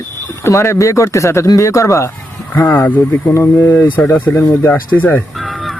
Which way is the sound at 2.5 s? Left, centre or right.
Left.